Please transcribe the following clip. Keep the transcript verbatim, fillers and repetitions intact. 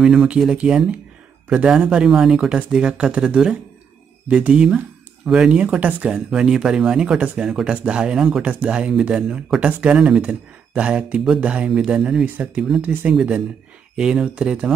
මිනුම කියලා කියන්නේ ප්‍රධාන පරිමාණයේ කොටස් දෙකක් අතර දුර බෙදීම වර්ණීය කොටස් ගණන. වර්ණීය පරිමාණයේ කොටස් ගණන. කොටස් දහය නම් කොටස් දහයෙන් බෙදන්න ඕනේ. කොටස් ගණන මෙතන දහයක් තිබ්බොත් දහයෙන් බෙදන්න ඕනේ, විස්සක් තිබුණොත් විස්සෙන් බෙදන්න ඕනේ. ඒන උත්තරේ තමයි.